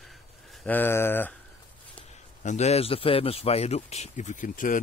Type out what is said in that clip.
And there's the famous viaduct, if we can turn.